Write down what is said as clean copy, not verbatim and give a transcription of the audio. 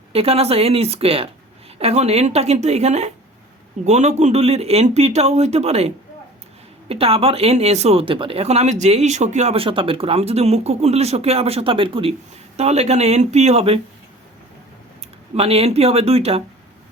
এখানে আছে N square. এখন এনটা কিন্তু এখানে গৌণকুণ্ডলীর এনপিটাও হইতে পারে, এটা আবার N S O হতে পারে। এখন আমি যেই স্বকীয় আবেশতা বের করি, আমি যদি মুখ্য কুণ্ডলীর স্বকীয় আবেশতা বের করি তাহলে এখানে এনপি হবে, মানে এনপি হবে দুইটা।